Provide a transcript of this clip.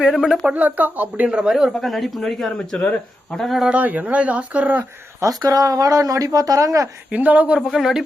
வேணுமென்னு பண்ணலாக்கா அப்படின்ற மாதிரி ஒரு பக்கம் நடிப்பு நடிக்க ஆரம்பிச்சிடுறாரு. அடடடா, என்னடா இது ஆஸ்கரா வாடா நடிப்பா தராங்க, இந்த அளவுக்கு ஒரு பக்கம் நடிப்பு.